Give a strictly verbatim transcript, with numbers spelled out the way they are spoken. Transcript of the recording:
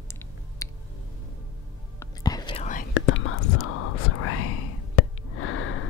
I feel like the muscles right.